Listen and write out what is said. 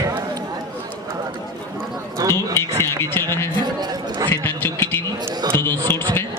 2-1 से आगे चल रहे हैं शैतान चौक की टीम 2-2 शॉट्स में।